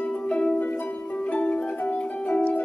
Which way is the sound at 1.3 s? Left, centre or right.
Centre.